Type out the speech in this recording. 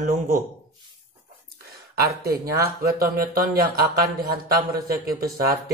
lungguh. Artinya, weton-weton yang akan dihantam rezeki besar di